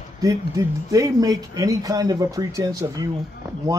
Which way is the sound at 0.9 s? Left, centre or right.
Centre.